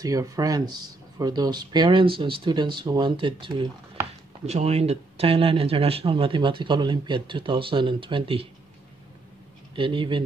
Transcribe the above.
To your friends, for those parents and students who wanted to join the Thailand International Mathematical Olympiad 2020, and even